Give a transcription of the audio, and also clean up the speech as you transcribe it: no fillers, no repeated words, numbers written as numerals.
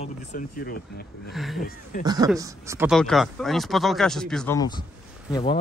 Могут десантировать нахуй. С потолка. Они с потолка сейчас пизданутся. Не, вон.